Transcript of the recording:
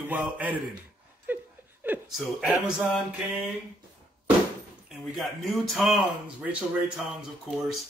While editing. So Amazon came, and we got new tongs, Rachael Ray tongs, of course.